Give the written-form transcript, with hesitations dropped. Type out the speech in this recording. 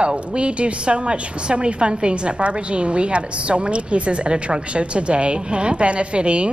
We do so many fun things, and at Barbara Jean, we have so many pieces at a trunk show today benefiting.